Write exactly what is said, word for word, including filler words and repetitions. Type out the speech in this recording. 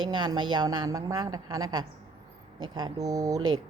งานมายาวนานมากๆนะคะนะคะ นี่ค่ะดูเหล็ก